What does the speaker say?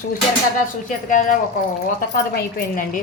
చూశారు కదా, ఒక ఊతపదం అయిపోయిందండి.